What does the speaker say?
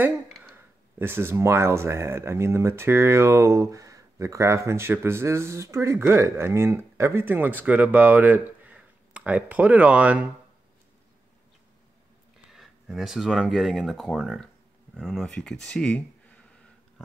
This is miles ahead. I mean, the material, the craftsmanship is pretty good. I mean, everything looks good about it. I put it on, and this is what I'm getting in the corner. I don't know if you could see.